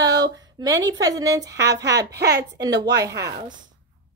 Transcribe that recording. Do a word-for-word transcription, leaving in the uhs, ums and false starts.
Many presidents have had pets in the White House.